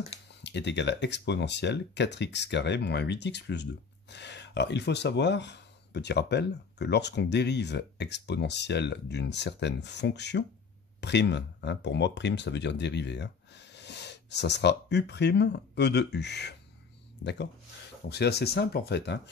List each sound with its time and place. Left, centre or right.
0.4 s speech: left